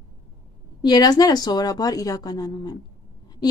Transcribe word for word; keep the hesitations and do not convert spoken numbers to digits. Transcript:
Երազները սովորաբար իրականանում են։